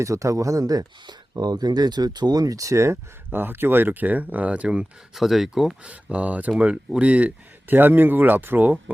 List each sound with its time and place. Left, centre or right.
0.0 s speech: right
3.2 s speech: right; by 5.7 s centre
5.8 s speech: centre